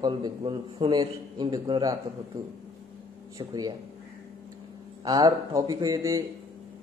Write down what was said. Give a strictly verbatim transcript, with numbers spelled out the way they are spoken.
বেগুন ফোনের ইন বেগুনের আতর হতো শুক্রিয়া। আর টপিক হয়ে দে।